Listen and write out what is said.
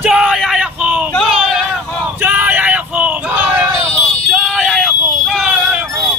জয় আই Assam, জয় আই Assam, জয় আই Assam.